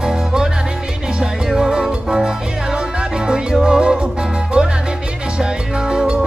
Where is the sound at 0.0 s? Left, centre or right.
Centre.